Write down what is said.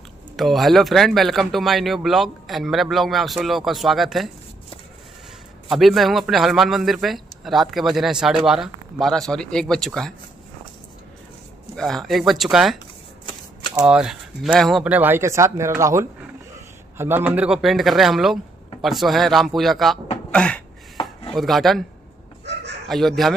तो hello friend, welcome to my new blog and मेरे blog में आप सब लोगों का स्वागत है। अभी मैं हूं अपने हनुमान मंदिर पे। रात के बज रहे हैं 12:30, 12 सॉरी 1 बज चुका है, 1 बज चुका है। और मैं हूं अपने भाई के साथ, मेरा राहुल। हनुमान मंदिर को पेंट कर रहे हैं हम लोग। परसों है राम पूजा का उद्घाटन अयोध्या में।